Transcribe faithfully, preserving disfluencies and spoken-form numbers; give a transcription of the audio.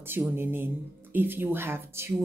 Tuning in. If you have tuned